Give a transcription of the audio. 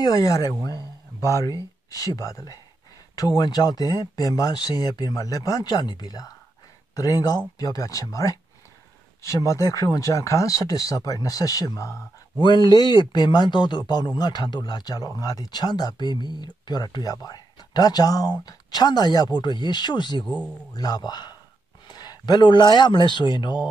ရွရတဲ့ဝန်ဘာတွေရှိပါသလဲ။ထိုဝန်ကြောင့်တင်ပင်ပန်းဆင်းရဲပင်မှာလက်ပန်းကြနေပြီလား။တရင်ကောင်းပြောပြချင်ပါတယ်။ရှင်မဿဲခရစ်ဝင်ကျမ်းအခန်း11စပိုက်28မှာဝန်လေး၍ပင်ပန်းသောသူအပေါင်းတို့ငါထံသို့လာကြလော့ငါသည်ချမ်းသာပေးမည်လို့ပြောတာတွေ့ရပါတယ်။ဒါကြောင့်ချမ်းသာရဖို့အတွက်ယေရှုဆီကိုလာပါ။ဘယ်လိုလာရမလဲဆိုရင်တော